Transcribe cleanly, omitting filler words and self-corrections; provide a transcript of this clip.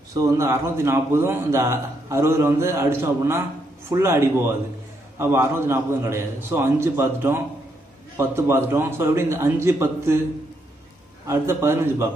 So வந்து 640 இந்த 60 வந்து அடித்தோம் அப்படின்னா ஃபுல்லாக அடி போகாது. அப்போ 640 கிடையாது. ஸோ 5 பார்த்துட்டோம், 10 பார்த்துட்டோம். ஸோ எப்படி இந்த 5 10 அடுத்த 15 பார்க்கலாம்.